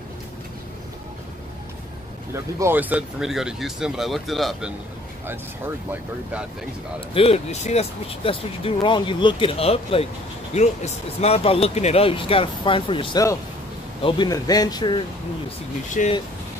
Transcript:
You know, people always said for me to go to Houston, but I looked it up and I just heard like very bad things about it. Dude, you see, that's what you do wrong. You look it up, like, you don't. It's not about looking it up. You just got to find for yourself. It'll be an adventure. You see new shit.